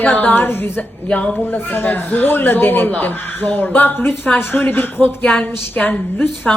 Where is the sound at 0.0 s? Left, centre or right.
Left.